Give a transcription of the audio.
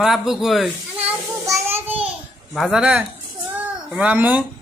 আব্বু কই? আমার আব্বু বাজারে। বাজারে? তোমার আম্মু?